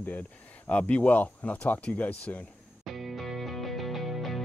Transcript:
Did. Be well, and I'll talk to you guys soon.